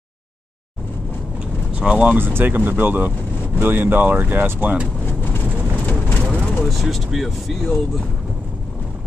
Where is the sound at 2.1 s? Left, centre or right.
Right.